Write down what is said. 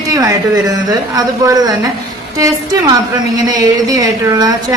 ആയിട്ട് വരുന്നത്. അതുപോലെ തന്നെ ടെസ്റ്റ് മാത്രം ഇങ്ങനെ എഴുതിയായിട്ടുള്ള.